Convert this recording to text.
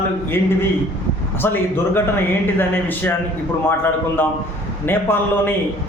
ఏంటివి, అసలు ఈ దుర్ఘటన ఏంటిది అనే విషయాన్ని ఇప్పుడు మాట్లాడుకుందాం. నేపాల్లోని